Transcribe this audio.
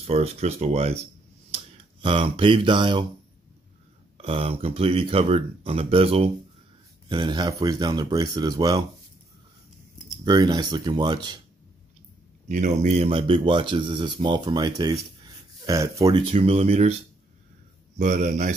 Far as crystal wise. Paved dial, completely covered on the bezel, and then halfway down the bracelet as well. Very nice looking watch. You know me and my big watches, this is small for my taste at 42 millimeters, but a nice